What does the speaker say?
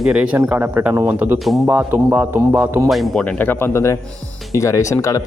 Ration card update ಅನ್ನುವಂಥದ್ದು ತುಂಬ ತುಂಬ ತುಂಬ ತುಂಬ ಇಂಪಾರ್ಟೆಂಟ್. ಯಾಕಪ್ಪ ಅಂತಂದರೆ ಈಗ ರೇಷನ್ ಕಾರ್ಡ್.